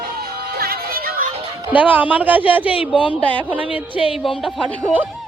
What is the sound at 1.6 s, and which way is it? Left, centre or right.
Speech, centre.